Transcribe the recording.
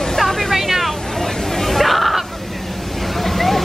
Stop it right now. Stop!